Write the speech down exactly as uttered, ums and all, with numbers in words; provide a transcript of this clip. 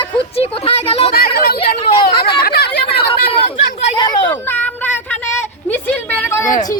খুঁজছি কোথায় গেল, কোথায় গেল উজান গো? আমরা ঢাকা দিয়ে লোকজন কই গেল? এই জন্য আমরা এখানে মিছিল বের করেছি।